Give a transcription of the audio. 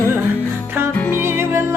ถ้ามีเวล